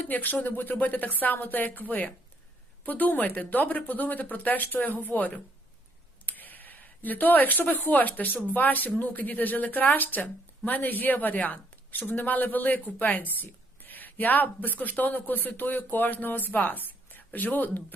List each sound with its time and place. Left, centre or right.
0.0 s a woman's voice: left